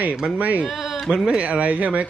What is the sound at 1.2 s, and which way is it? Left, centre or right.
Speech, right.